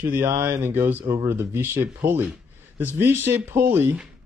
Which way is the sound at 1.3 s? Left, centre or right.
Right.